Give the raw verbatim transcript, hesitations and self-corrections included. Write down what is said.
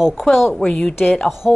Quilt where you did a whole